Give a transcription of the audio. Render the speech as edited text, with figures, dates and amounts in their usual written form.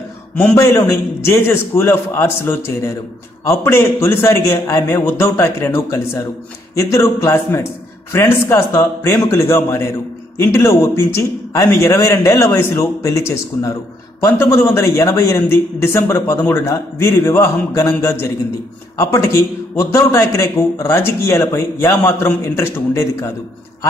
ముంబైలోని జేజే school of ఆర్ట్స్లో చేరారు. అప్పుడే తొలిసారిగా ఆమె ఉద్ధవ్ ఠాక్రేను కలిశారు. ఇద్దరు క్లాస్మేట్స్, ఫ్రెండ్స్ కాస్త ప్రేమికులుగా మారారు. ఇంటిలో ఒప్పించి ఆమె 22 ఏళ్ల వయసులో పెళ్లి చేసుకున్నారు. 1988 డిసెంబర్ 13న వీరి వివాహం ఘనంగా జరిగింది. అప్పటికి ఉద్ధవ్ ఠాక్రేకు రాజకీయాలపై ఏమాత్రం ఇంట్రెస్ట్ ఉండేది కాదు.